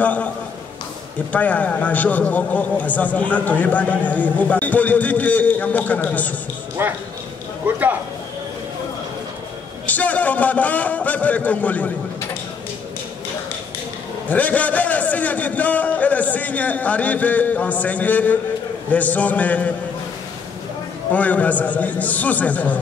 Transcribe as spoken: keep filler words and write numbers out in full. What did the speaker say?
Epai ya major moko aza kuna, toyebani na ye, boba politike ya mboka na biso. Chers combattants, peuple congolais, regardez les signes du temps et les signes arrivent d'enseigner les hommes oyo bazali sous-informés.